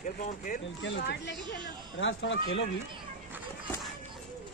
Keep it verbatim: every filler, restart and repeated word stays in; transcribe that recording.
खेल पवन खेल। खेल खेलो राज, थोड़ा खेलो भी।